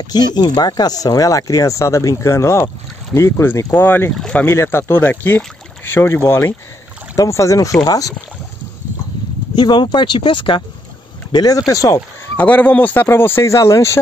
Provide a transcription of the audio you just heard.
Que embarcação. Olha lá a criançada brincando, ó. Nicolas, Nicole, família tá toda aqui. Show de bola, hein? Estamos fazendo um churrasco e vamos partir pescar. Beleza, pessoal? Agora eu vou mostrar para vocês a lancha.